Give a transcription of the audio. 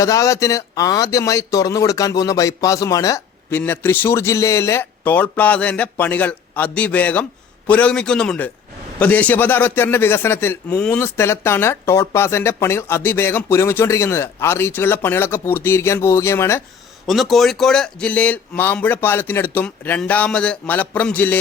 ഗതാഗതത്തിന് ആദ്യമായി തുറന്നു കൊടുക്കാൻ പോകുന്ന ബൈപ്പാസുമാണ്. പിന്നെ തൃശ്ശൂർ ജില്ലയിലെ ടോൾ പ്ലാസേന്റെ പണികൾ അതിവേഗം പുരോഗമിക്കുന്നുമുണ്ട്. ഇപ്പോൾ ദേശീയപാത 66-ന്റെ വികസനത്തിൽ 3 സ്ഥലത്താണ് ടോൾ പ്ലാസന്റെ പണികൾ അതിവേഗം പുരോഗമിച്ചുകൊണ്ടിരിക്കുന്നത്. ആ റീച്ചുകളിലെ പണികളൊക്കെ പൂർത്തീകരിക്കാൻ പോവുകയുമാണ്. ഒന്ന് കോഴിക്കോട് ജില്ലയിൽ മാമ്പുഴ പാലത്തിനടുത്തും, രണ്ടാമത് മലപ്പുറം ജില്ലയിൽ.